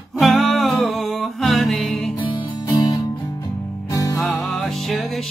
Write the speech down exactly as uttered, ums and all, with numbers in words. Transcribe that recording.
Oh, honey. Oh, sugar.